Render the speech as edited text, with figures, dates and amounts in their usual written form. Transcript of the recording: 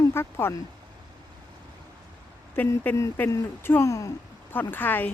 พักผ่อน เป็นช่วงผ่อนคลาย